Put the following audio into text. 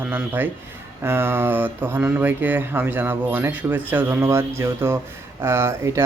হান্নান ভাই। তো হান্নান ভাইকে আমি জানাবো অনেক শুভেচ্ছা ও ধন্যবাদ, যেহেতু এটা।